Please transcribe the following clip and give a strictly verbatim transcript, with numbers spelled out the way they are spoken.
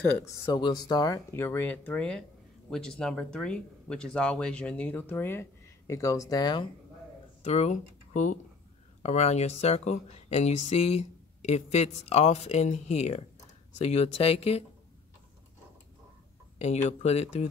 Hooks. So we'll start your red thread, which is number three, which is always your needle thread. It goes down, through, hoop, around your circle, and you see it fits off in here. So you'll take it and you'll put it through.